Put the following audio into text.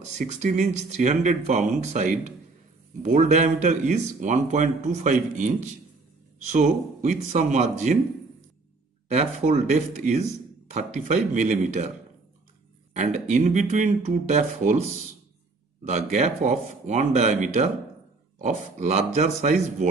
16 inch 300 pound side bolt diameter is 1.25 inch. So with some margin, tap hole depth is 35 millimeter, and in between two tap holes the gap of one diameter of larger size bolt.